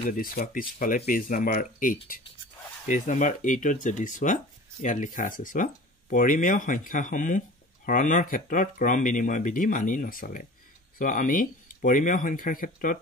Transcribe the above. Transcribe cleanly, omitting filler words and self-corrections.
যদি চোৱা পিছফালে page number 8, page number 8ত যদি চোৱা, ইয়াত লিখা আছে চোৱা, পৰিমেয় সংখ্যাসমূহ হৰণৰ ক্ষেত্ৰত ক্ৰম বিনিময় বিধি মানি নচলে। চ' আমি পৰিমেয় সংখ্যাৰ ক্ষেত্ৰত।